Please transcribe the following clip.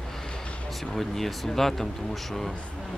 Сьогодні солдатам, тому що.